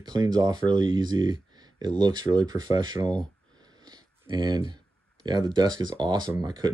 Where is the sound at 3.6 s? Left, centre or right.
Centre.